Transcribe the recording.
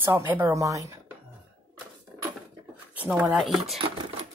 Salt and pepper are mine. It's not what I eat.